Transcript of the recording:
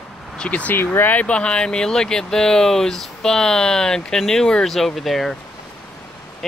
As you can see right behind me, look at those fun canoers over there.